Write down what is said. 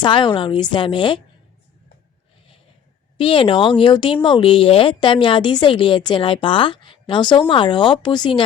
စားရုံလောက်လေးစမ်းမယ်။ပြီးရင်တော့ငရုတ်သီးမှုန့်လေးရဲ့သံပရာသီးစိတ်လေးရဲ့ကျင်လိုက်ပါ။နောက်ဆုံးမှာတော့ပူစီနံ။